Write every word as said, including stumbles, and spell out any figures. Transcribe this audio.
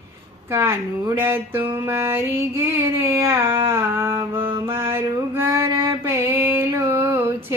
કાનુડા તું મારી ઘેરે આવ, મારું ઘર પેલું છે.